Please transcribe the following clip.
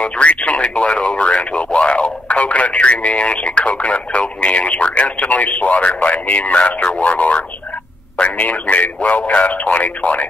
Was recently bled over into the wild. Coconut tree memes and coconut pilt memes were instantly slaughtered by meme master warlords, by memes made well past 2020.